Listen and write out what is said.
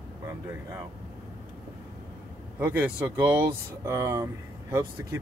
But I'm doing it now. Okay, so goals, helps to keep